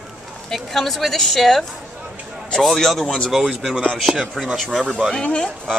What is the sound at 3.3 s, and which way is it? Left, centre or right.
A woman's voice, centre.